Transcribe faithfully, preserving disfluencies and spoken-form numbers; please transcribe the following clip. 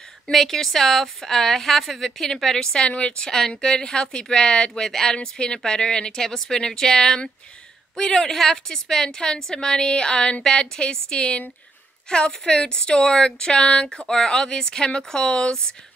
Make yourself uh, half of a peanut butter sandwich on good healthy bread with Adams peanut butter and a tablespoon of jam. We don't have to spend tons of money on bad tasting health food store junk or all these chemicals.